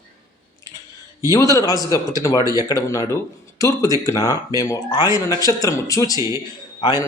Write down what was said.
యూదుల రాజుగా పుట్టినవాడు ఎక్కడ ఉన్నాడు? తూర్పు దిక్కున మేము ఆయన నక్షత్రము చూచి ఆయన.